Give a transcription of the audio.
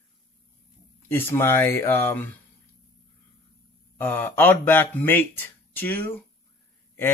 It's my Outback Mate 2.